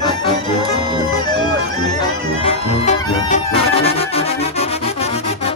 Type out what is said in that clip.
(no speech)